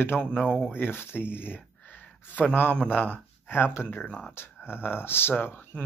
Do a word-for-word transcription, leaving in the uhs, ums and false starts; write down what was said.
You don't know if the phenomena happened or not. Uh, so.